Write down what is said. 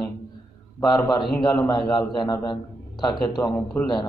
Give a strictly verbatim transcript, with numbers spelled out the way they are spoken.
बार बार ही गाल मैं गाल कहना पैन ताकि तुहानू भुले ना।